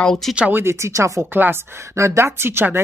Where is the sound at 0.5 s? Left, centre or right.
Right.